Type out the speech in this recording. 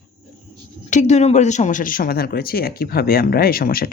ঠিক 2 নম্বরে যে সমস্যাটি সমাধান করেছি, একইভাবে আমরা এই সমস্যাটি।